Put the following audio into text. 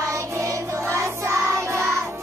I give, the less I got.